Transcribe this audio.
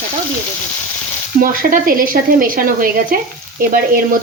সেটাও দিয়ে দেবো। মশলাটা তেলের সাথে মেশানো হয়ে গেছে। এবার এর মধ্যে